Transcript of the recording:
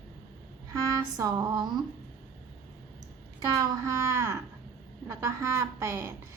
52 95 แล้วก็ 58